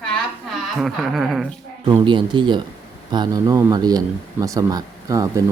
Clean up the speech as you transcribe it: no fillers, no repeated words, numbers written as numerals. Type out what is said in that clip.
ครับครับ โรงเรียนที่จะพาโนโน่มาเรียนมาสมัครก็เป็น